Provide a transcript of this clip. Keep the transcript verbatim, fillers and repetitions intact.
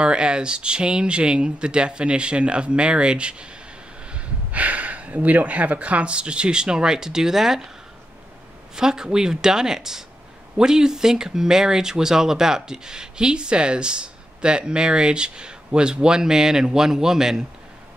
As changing the definition of marriage, we don't have a constitutional right to do that. Fuck, we've done it. What do you think marriage was all about? He says that marriage was one man and one woman.